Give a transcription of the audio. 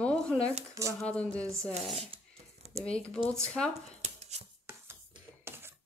Mogelijk. We hadden dus de weekboodschap.